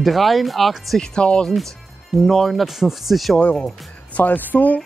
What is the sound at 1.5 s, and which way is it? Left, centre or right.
Speech, centre.